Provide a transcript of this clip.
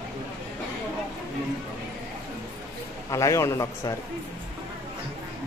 అలాగే ఉండండి ఒకసారి.